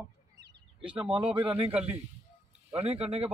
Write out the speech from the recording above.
इसने मान लो अभी रनिंग कर ली, रनिंग करने के।